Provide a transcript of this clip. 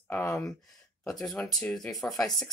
But there's 1, 2, 3, 4, 5, 6,